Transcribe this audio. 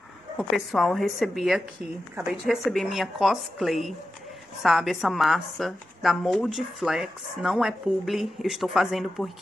O pessoal, recebi aqui, acabei de receber minha Cosclay, sabe? Essa massa da Mold Flex, não é publi, eu estou fazendo porque